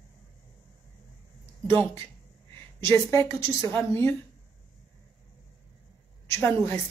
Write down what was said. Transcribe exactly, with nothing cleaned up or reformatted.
Donc, j'espère que tu seras mieux. Tu vas nous respecter.